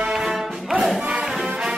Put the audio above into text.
(no speech)